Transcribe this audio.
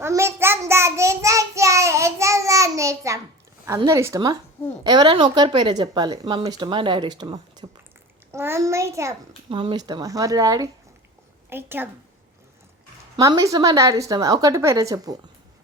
Mummy ఇష్టం, daddy ఇష్టం, ఇష్టం. అందరు ఇష్టమా? ఎవరైనా ఒకరి పేరే చెప్పాలి. మమ్మీ ఇష్టమా, డాడీ ఇష్టమా చెప్పు. మమ్మీ ఇష్టం. మమ్మీ ఇష్టమా? మరి డాడీ? ఇష్టం. మమ్మీ ఇష్టమా, డాడీ ఇష్టమా? ఒకటి పేరే చెప్పు.